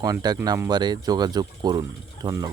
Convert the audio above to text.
Contact নাম্বারে যোগাযোগ করুন। ধন্যবাদ।